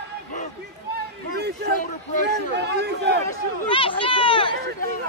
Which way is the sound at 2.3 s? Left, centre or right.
Right.